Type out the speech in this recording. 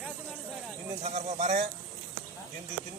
3 দিন থাকার পর বাড়ে দিন 2-3।